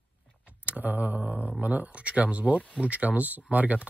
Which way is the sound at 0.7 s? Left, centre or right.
Right.